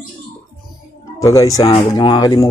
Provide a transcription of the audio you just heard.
So guys, huwag niyo kakalimutan.